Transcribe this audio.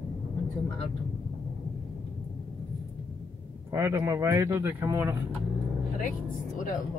Unserem Auto. Fahr doch mal weiter, da kann man noch rechts oder.